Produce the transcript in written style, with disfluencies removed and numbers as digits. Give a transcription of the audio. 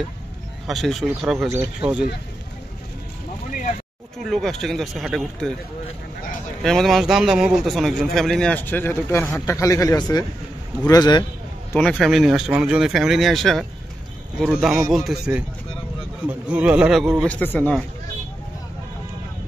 খাসির শরীর খারাপ হয়ে যায় সহজেই। প্রচুর লোক আসছে কিন্তু আজকে হাটে ঘুরতে। এর মধ্যে মানুষ দাম দামও বলতেছে, অনেকজন ফ্যামিলি নিয়ে আসছে, যেহেতু একটা হাটটা খালি খালি আছে, ঘুরে যায়, তো অনেক ফ্যামিলি নিয়ে আসছে মানুষজন। ফ্যামিলি নিয়ে আসা গরুর দামও বলতেছে, বাট গরুওয়ালারা গরু বেচতেছে না।